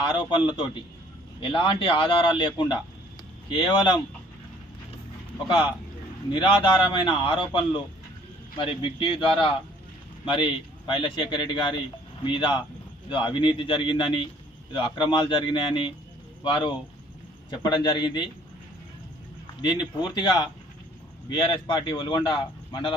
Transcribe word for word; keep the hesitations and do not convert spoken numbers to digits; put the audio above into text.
ఆరోపణలతోటి ఎలాంటి ఆధారాలు లేకుండా కేవలం ఒక నిరాధారమైన ఆరోపణలు మరి బిగ్ టీవీ ద్వారా మరి పైళ్ల శేఖర్ రెడ్డి గారి మీద ఏదో అవినీతి జరిగిందని, ఏదో అక్రమాలు జరిగినాయని వారు చెప్పడం జరిగింది. దీన్ని పూర్తిగా బీఆర్ఎస్ పార్టీ వలిగొండ మండల.